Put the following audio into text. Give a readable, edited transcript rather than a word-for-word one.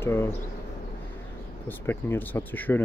Das Becken hier, das hat sich schön